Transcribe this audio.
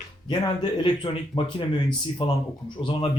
Genelde elektronik, makine mühendisliği falan okumuş. O zamanlar.